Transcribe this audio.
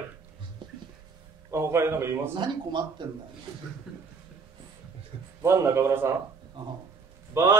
あ、他に何か言います？何困ってんだよ。バン仲村さん。バ